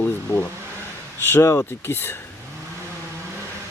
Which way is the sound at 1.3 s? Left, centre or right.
Left.